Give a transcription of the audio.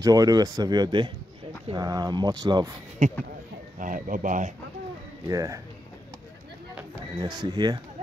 Enjoy the rest of your day. Thank you. Much love. All right, bye-bye. Yeah. And you see here.